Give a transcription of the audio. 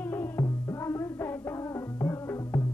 गमज़दों को।